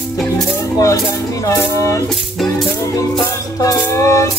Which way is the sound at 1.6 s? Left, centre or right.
Left.